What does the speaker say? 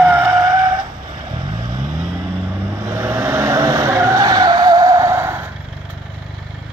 (no speech)